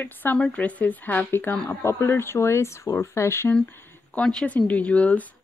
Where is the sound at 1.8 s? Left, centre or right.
Left.